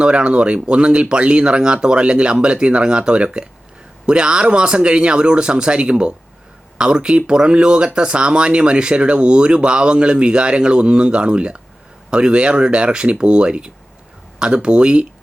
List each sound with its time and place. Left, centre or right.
0.0 s speech: right